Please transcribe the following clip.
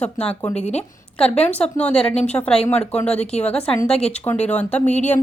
ಸೊಪ್ಪನ್ನ ಹಾಕ್ಕೊಂಡಿದ್ದೀನಿ. ಕರ್ಬೇವಿನ ಸೊಪ್ಪನ್ನ ಒಂದು 2 ನಿಮಿಷ ಫ್ರೈ ಮಾಡಿಕೊಂಡು ಅದಕ್ಕೆ ಇವಾಗ ಸಣ್ಣದಾಗಿ ಹೆಚ್ಕೊಂಡಿರುವಂಥ ಮೀಡಿಯಮ್.